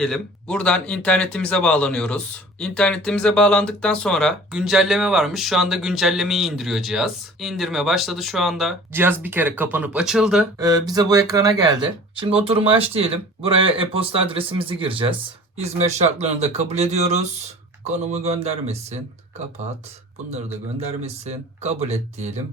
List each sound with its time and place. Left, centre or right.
0.0 s speech: centre; by 18.9 s right
20.3 s speech: right